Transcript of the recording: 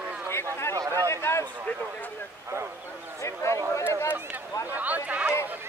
1 तारीख वाले गर्ल्स, 1 तारीख वाले गर्ल्स।